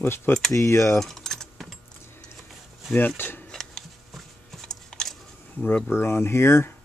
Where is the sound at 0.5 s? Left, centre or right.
Left.